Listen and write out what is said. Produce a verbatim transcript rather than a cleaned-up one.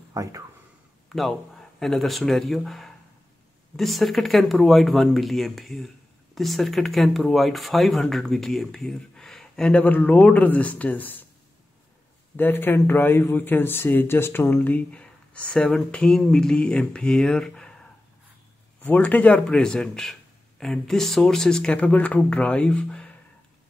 I two. Now another scenario, this circuit can provide one milliampere, this circuit can provide five hundred milliampere, and our load resistance that can drive, we can say, just only seventeen milliampere voltage are present, and this source is capable to drive.